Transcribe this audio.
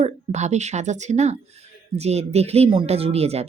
ভাবে সাজাচ্ছে না যে দেখলেই মনটা জুড়িয়ে যাবে।